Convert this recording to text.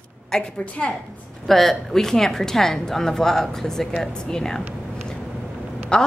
I could pretend, but we can't pretend on the vlog because it gets, you know.